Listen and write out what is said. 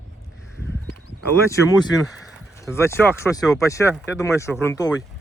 Але чомусь він зачах, щось його пече. Я думаю, що ґрунтовий.